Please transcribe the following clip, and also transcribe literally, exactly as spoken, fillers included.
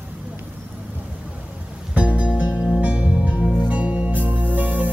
(no speech)